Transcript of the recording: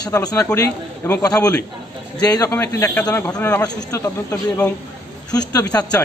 সাথে আলোচনা করি এবং কথা বলি যে এইরকম একটি ন্যাক্কারজনক ঘটনার আমরা সুষ্ঠু তদন্ত এবং সুষ্ঠু বিচার চাই।